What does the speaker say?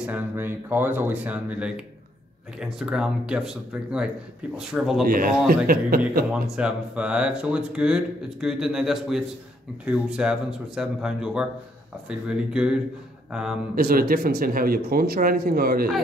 Sends me, Carl's always sends me like Instagram gifs of like people shriveled up and all, like you making 175. So it's good. It's good. And now this weight's I think 207, so it's 7 pounds over. I feel really good. Is there a difference in how you punch or anything? Or